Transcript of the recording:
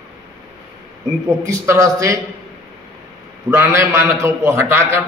उनको किस तरह से पुराने मानकों को हटाकर।